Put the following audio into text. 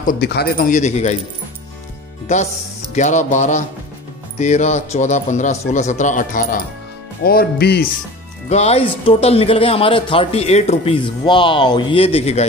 आपको दिखा देता हूँ। ये देखिए गाइस 10 11 12 13 14 15 16 17 18 और 20। गाइस टोटल निकल गए हमारे 38 रुपीज। वाह, ये देखिए गाइस।